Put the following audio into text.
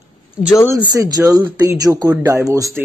जल्द से जल्द तेजो को डाइवोर्स दे।